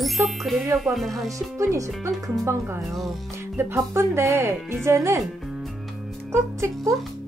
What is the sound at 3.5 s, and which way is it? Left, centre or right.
Speech, right.